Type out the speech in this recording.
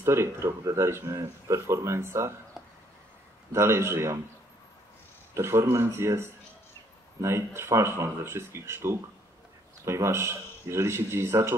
Historie, które opowiadaliśmy w performansach, dalej żyją. Performance jest najtrwalszą ze wszystkich sztuk, ponieważ jeżeli się gdzieś zaczął,